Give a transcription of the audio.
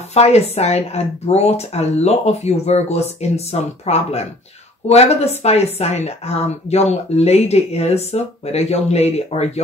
Fire sign had brought a lot of you Virgos in some problem. Whoever this fire sign young lady is, whether young lady or